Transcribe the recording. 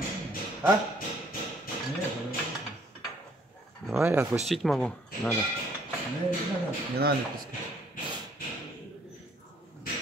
А? Давай, я отпустить могу. Надо. Не надо отпускать.